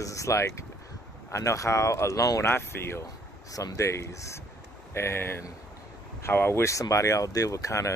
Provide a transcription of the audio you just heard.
It's like, I know how alone I feel some days and how I wish somebody out there would kind of